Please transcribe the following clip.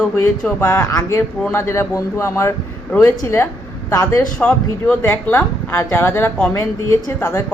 হয়েছো বা আগের পুরোনা যারা বন্ধু আমার রয়েছিল তাদের সব ভিডিও দেখলাম, আর যারা যারা কমেন্ট দিয়েছে তাদের।